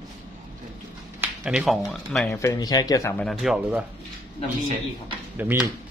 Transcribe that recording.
อันนี้ของใหม่เฟยมีแค่เกียร์สามใบนั้นที่ออกหรือเปล่า แล้วมีอีกครับ เดี๋ยวมีอีก